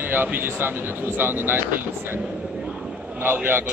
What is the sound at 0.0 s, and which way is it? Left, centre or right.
Speech, right.